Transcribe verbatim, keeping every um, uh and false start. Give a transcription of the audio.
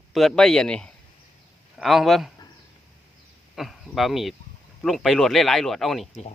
เปิดใบเย็นนี่ เอาเบิ่ง บามีด ลงไปหลวดหลายๆหลวดเอานี่นี่